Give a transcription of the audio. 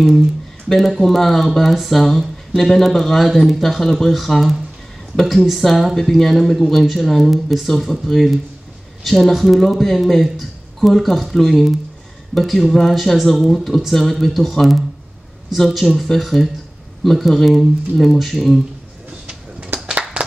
בין הקומה ה-14 לבין הברד הניתח על הבריכה, בכניסה בבניין המגורים שלנו בסוף אפריל, שאנחנו לא באמת כל כך תלויים בקרבה שהזרות עוצרת בתוכה, זאת שהופכת מכרים למושיעים.